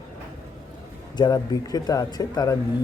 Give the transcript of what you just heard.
যারা বিক্রেতা আছে তারা নিয়ে।